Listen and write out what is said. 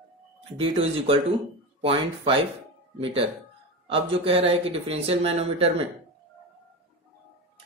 D2 is equal to 0.5 metre. अब जो कह रहा है कि डिफरेंशियल मैनोमीटर में।